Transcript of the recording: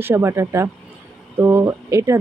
বাটাটা। তো এটা।